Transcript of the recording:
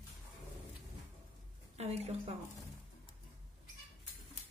Avec leurs parents.